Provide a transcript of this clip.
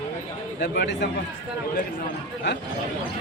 71 ఇస్తాం.